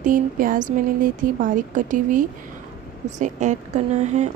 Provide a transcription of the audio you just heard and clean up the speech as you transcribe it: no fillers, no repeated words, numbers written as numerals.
3 प्याज मैंने ली थी बारीक कटी हुई, उसे ऐड करना है।